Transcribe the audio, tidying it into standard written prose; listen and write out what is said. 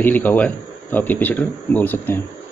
ही लिखा हुआ है तो आप कैपेसिटर बोल सकते हैं।